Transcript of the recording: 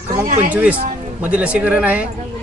क्रमांक 25 मध्ये लसीकरण आहे.